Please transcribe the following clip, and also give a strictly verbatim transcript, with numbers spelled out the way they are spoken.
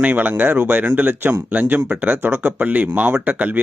வழங்க ரூபாய் இரண்டு லட்சம் லஞ்சம் பெற்ற தொடக்கப்பள்ளி மாவட்ட கல்வி.